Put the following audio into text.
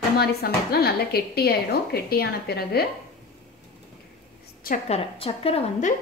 இந்த மாதிரி சமயத்தில் நல்லா கெட்டியாயிடும். கெட்டியான பிறகு சர்க்கரை வந்து